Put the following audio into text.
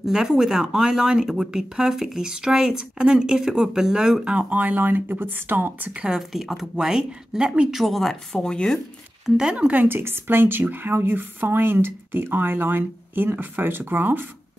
Level with our eyeline, it would be perfectly straight. And then if it were below our eyeline, it would start to curve the other way. Let me draw that for you. And then I'm going to explain to you how you find the eyeline in a photograph.